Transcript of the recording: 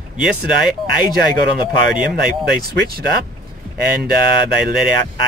Yesterday, AJ got on the podium. They switched it up and they let out